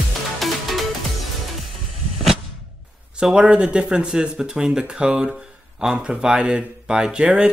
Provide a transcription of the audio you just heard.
So what are the differences between the code provided by Jared?